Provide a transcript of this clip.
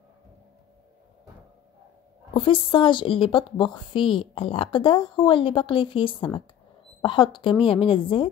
وفي الصاج اللي بطبخ فيه العقدة هو اللي بقلي فيه السمك. بحط كمية من الزيت.